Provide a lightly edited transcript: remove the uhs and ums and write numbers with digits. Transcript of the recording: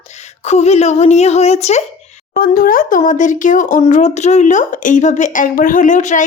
খুবই লোভনীয় হয়েছে। বন্ধুরা, তোমাদেরকেও অনুরোধ রইল এইভাবে একবার হলেও ট্রাই।